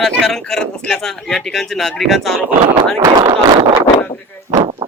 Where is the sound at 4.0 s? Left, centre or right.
Left.